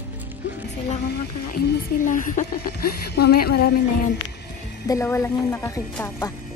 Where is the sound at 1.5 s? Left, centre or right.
Left.